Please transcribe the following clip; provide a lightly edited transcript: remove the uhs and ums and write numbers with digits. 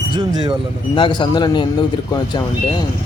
Zoom చేయాలన్న. ఇందాక సందులన్నీ ఎందుకు తిరుక్కొని వచ్చామంటే.